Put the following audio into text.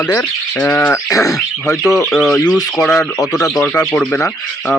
হয়তো ইউজ করার অতটা দরকার পড়বে না।